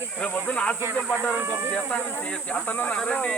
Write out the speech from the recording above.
రేపు పొద్దున్న ఆశ్చర్యం పడ్డారు చేస్తాను.